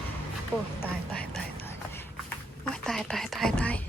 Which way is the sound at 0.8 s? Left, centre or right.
Centre.